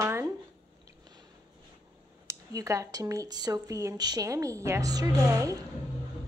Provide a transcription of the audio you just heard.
You got to meet Sophie and Shammy yesterday.